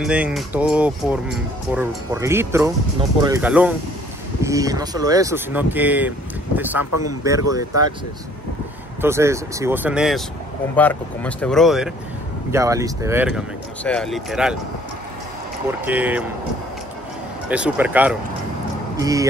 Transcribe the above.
Venden todo por litro, no por el galón. Y no solo eso, sino que te zampan un vergo de taxes. Entonces, si vos tenés un barco como este brother, ya valiste verga, man. O sea, literal. Porque es súper caro. Y